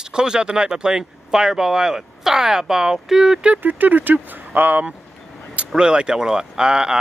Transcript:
Closed out the night by playing Fireball Island. Fireball! Do, do, do, do, do, do. Really like that one a lot.